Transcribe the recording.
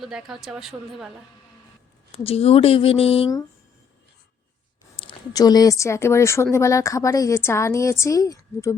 দেখা হচ্ছে আবার সন্ধেবেলা। Good evening. চলে এসেছি একেবারে সন্ধেবেলার খাবারে। এই যে চা নিয়েছি, দুটো।